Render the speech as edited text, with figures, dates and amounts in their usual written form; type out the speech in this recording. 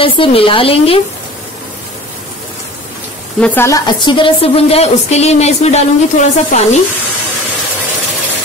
से मिला लेंगे। मसाला अच्छी तरह से भुन जाए उसके लिए मैं इसमें डालूंगी थोड़ा सा पानी।